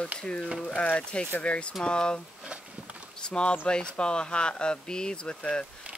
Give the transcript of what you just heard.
To take a very small baseball of beads with a